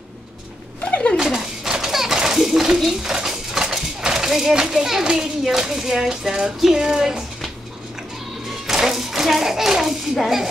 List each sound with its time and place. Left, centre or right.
1.1 s a sound: centre
2.8 s speech: centre
8.6 s a child's voice: centre